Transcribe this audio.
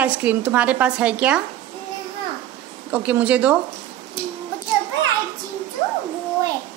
Ice cream तुम्हारे पास है क्या? हाँ। ओके, मुझे दो।